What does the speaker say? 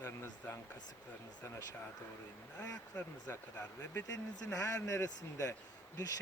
Kasıklarınızdan, kasıklarınızdan aşağı doğru inin. Ayaklarınıza kadar ve bedeninizin her neresinde bir şey.